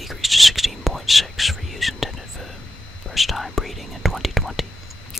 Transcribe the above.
Decreased to 16.6 for ewes intended for first time breeding in 2020.